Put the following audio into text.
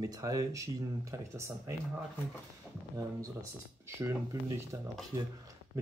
Metallschienen kann ich das dann einhaken, sodass das schön bündig dann auch hier mit.